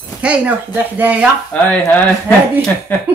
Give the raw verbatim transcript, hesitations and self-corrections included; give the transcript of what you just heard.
كاينه وحده حدايا. هاي هاي. هذه.